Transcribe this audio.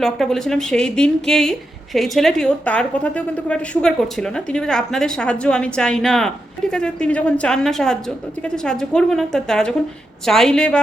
ব্লগটা বলেছিলাম সেই দিনকেই সেই ছেলেটিও তার কথাতেও কিন্তু খুব একটা সুগার করছিল না। তিনি বলছেন আপনাদের সাহায্য আমি চাই না। ঠিক আছে, তিনি যখন চান না সাহায্য, তো ঠিক আছে সাহায্য করবো না। তা তারা যখন চাইলে বা।